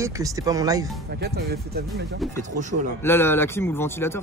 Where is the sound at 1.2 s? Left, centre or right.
Right.